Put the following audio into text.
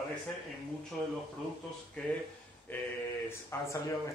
Aparece en muchos de los productos que han salido en